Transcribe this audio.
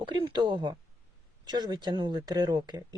Окрім того, чого ж ви тягнули 3 роки?